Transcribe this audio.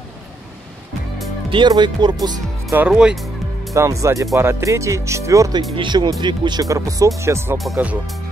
Первый корпус, второй, там сзади бара третий, четвертый, и еще внутри куча корпусов. Сейчас вам покажу.